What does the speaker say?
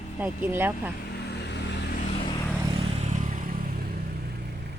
ได้กินแล้วค่ะ